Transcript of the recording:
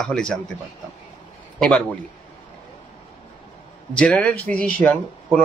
তাহলে জানতে পারতাম। এবার বলি, জেনারেল ফিজিশিয়ান কোনো